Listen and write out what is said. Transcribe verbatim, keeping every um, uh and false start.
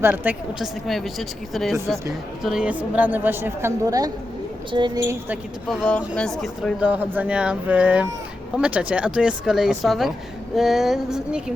Bartek, uczestnik mojej wycieczki, który jest, za, który jest ubrany właśnie w kandurę, czyli w taki typowo męski strój do chodzenia w, po meczecie. A tu jest z kolei Sławek, yy, z nikim.